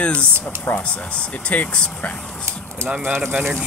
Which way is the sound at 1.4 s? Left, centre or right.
Left.